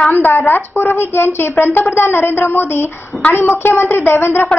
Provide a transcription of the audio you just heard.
आमदार राजपुरोहित यांची पंतप्रधान नरेंद्र मोदी आणि मुख्यमंत्री देवेंद्र.